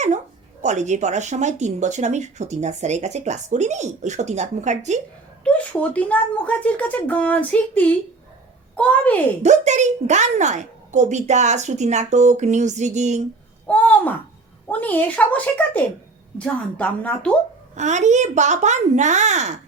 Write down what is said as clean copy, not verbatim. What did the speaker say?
কেন, কলেজে পড়ার সময় 3 বছর আমি সতীনাথ স্যারের কাছে ক্লাস করিনি? ওই সতীনাথ মুখার্জি। তুই সতীনাথ মুখার্জির কাছে গান শিখতি? কবে? ধুত্তেরি, গান নয়, কবিতা, শ্রুতি নাটক, নিউজ রিডিং। ও মা, উনি এসবও শেখাতেন? জানতাম না তো। আরে বাবা না।